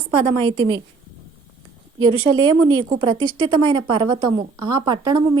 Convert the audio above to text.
పదమైతిమి. యెరూషలేము నీకు ప్రతిష్ఠితమైన పర్వతము. ఆ పట్టణము.